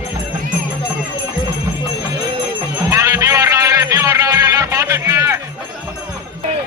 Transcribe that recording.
தீவார் நாகர், தீவார் நாகர், எல்லாரும் பாத்துக்கங்க.